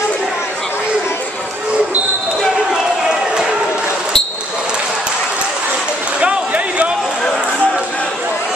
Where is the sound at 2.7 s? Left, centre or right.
Centre.